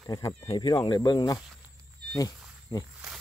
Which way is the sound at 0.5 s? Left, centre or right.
Left.